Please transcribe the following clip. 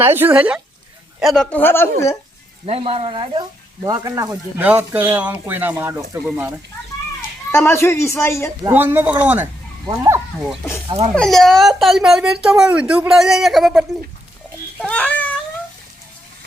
આ શું છે લ્યા? એ ડોક્ટર સાહેબ, આ શું છે? નહીં મારવા રાડ્યો, દવા કરી નાખો જે. દવા કરે આમ કોઈ ના મારે, ડોક્ટર કોઈ મારે. તમારે શું વિશ્વાસ યાર? ફોનમાં પકડવાને. ફોનમાં? આગળ. અલ્યા, તારી મારી બેટ તમારું ઊંધું ઉપડાવી જાય, ખબર પડતી.